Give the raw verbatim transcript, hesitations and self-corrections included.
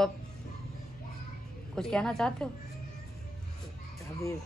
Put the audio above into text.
कुछ कहना चाहते हो? अभी।